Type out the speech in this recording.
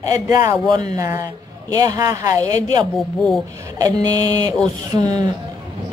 Ɛda a wɔn na yɛhaha yɛde abobo ne osu.